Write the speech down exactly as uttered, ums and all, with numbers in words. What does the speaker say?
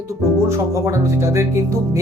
প্রবল সম্ভাবনা রয়েছে, যাদের কিন্তু।